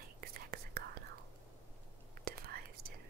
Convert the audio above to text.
Lakes Hexagonal, devised in